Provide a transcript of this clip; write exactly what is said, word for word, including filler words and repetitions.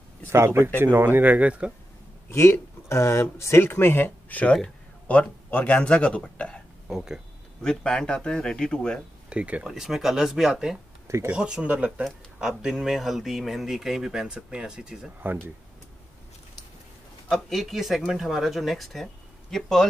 Fabric chinon ही रहेगा इसका। ये आ, सिल्क में है शर्ट और ऑर्गेन्जा का दुपट्टा है। Okay. With pant आता है, ready to where. ठीक है। और इसमें कलर्स भी आते हैं। ठीक है। बहुत सुंदर लगता है, आप दिन में हल्दी मेहंदी कहीं भी पहन सकते हैं ऐसी चीजें। हाँ जी। अब एक ये सेगमेंट हमारा जो नेक्स्ट है, ये पर्ल।